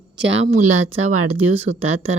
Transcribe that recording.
च्या मुलाचा वाढदिवस होता, तर.